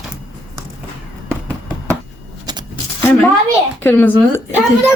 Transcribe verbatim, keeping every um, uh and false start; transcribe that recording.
Hemen Mavi. Kırmızımız. Pembe.